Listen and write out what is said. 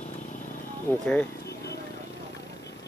Okay.